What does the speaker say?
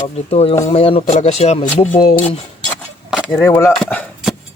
Dito yung may ano talaga siya, may bubong. Ere wala.